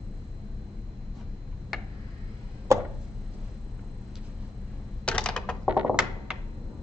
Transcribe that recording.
(no speech)